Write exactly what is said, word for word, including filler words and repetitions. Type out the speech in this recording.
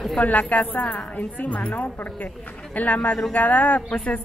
Con la casa encima, ¿no? Porque en la madrugada pues es